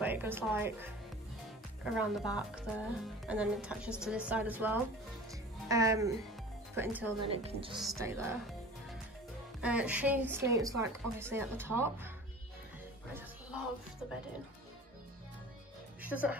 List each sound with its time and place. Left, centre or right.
0.0 s speech: centre
2.0 s a woman's voice: centre
7.2 s speech: centre
7.7 s speech: centre
9.6 s a woman's voice: centre
16.0 s a woman's voice: centre